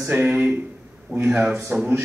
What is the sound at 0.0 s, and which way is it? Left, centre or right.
Speech, right.